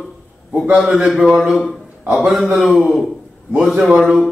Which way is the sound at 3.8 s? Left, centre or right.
Centre.